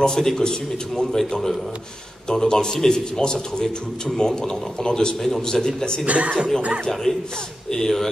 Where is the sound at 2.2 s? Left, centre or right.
Centre.